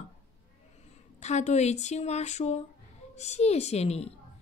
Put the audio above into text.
他对青蛙说：“谢谢你。”